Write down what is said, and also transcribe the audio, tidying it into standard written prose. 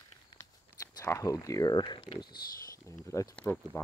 Tahoe Gear. What was this name? I broke the box.